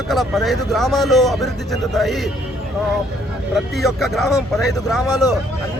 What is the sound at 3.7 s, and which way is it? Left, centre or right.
A man's voice, centre.